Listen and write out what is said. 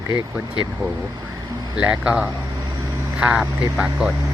ที่คุ้นชินหู และก็ ภาพที่ปรากฏ